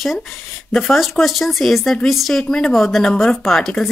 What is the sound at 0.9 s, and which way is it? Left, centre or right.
Speech, centre.